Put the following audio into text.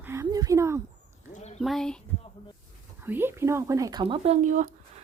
งามอยู่พี่น้อง ไม่ เฮ้ยพี่น้องเพิ่นให้เขามาเบิ่งอยู่